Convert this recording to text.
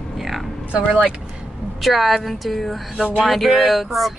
Yeah. So we're like driving through the windy roads.